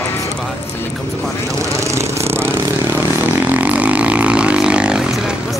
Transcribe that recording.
Always survives, and it comes up out of nowhere like an evil surprise, and it hovers over you, telling you to rise. You don't relate to that? What's